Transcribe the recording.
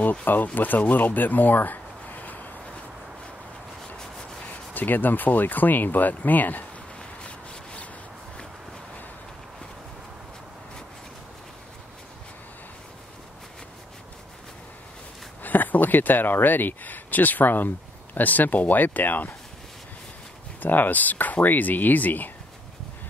With a little bit more to get them fully clean, but man. Look at that already, just from a simple wipe down. That was crazy easy.